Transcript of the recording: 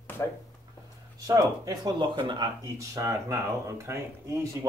Okay, so if we're looking at each side now, okay, easy.